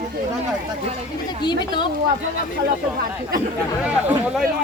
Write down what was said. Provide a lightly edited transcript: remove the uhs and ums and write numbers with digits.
กี้ไม่ตก เพราะว่าเราเคยผ่านจุด